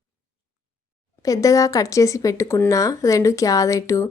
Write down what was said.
పెద్దగా కట్ చేసి పెట్టుకున్న 2 క్యారెట్.